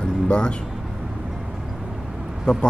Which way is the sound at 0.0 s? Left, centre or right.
Left.